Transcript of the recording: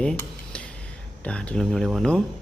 ဒါဒီလိုမျိုးလေးပေါ့နော်။